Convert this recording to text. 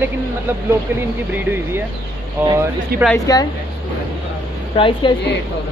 लेकिन मतलब लोकली इनकी ब्रीड हुई हुई है। और इसकी प्राइस क्या है? प्राइस क्या है इसकी?